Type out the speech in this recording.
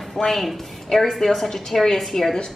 Flame, Aries, Leo, Sagittarius here. This